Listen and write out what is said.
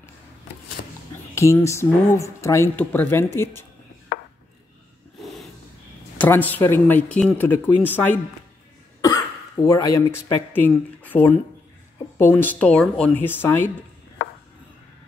King's move, trying to prevent it. Transferring my king to the queen side, where I am expecting pawn storm on his side.